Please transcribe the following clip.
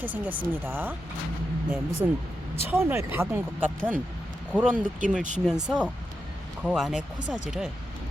생겼습니다. 네, 무슨 천을 박은 것 같은 그런 느낌을 주면서 그 안에 코사지를.